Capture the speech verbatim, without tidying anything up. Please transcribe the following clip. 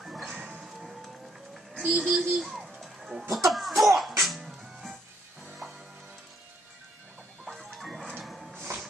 Hee hee hee. What the fuck?